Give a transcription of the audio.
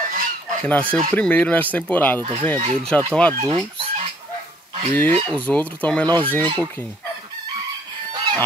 Que nasceu primeiro nessa temporada, tá vendo? Eles já estão adultos e os outros estão menorzinhos um pouquinho.